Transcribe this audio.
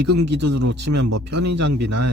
지금 기준으로 치면 뭐 편의장비나.